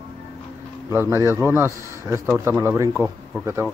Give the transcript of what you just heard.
Las medias lunas, esta ahorita me la brinco porque tengo